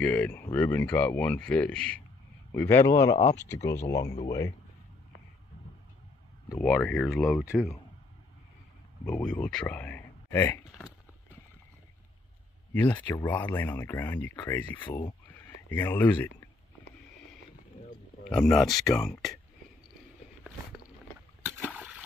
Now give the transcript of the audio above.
Good. Ruben caught one fish. We've had a lot of obstacles along the way. The water here is low too, but we will try. Hey, you left your rod laying on the ground, you crazy fool. You're gonna lose it. I'm not skunked.